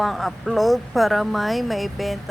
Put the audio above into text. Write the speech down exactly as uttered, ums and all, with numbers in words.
Ang upload para may maibenta.